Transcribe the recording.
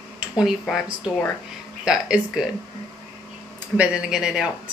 25 store that is good. But then again, I doubt.